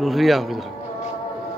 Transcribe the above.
दूसरी आंख दिखाओ।